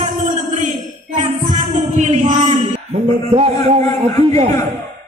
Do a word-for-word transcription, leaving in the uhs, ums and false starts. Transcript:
Satu negeri dan satu pilihan. Menegakkan akidah.